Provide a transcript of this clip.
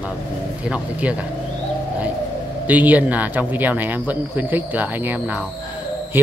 Thế nọ thế kia cả. Đấy. Tuy nhiên là trong video này em vẫn khuyến khích là anh em nào hiểu.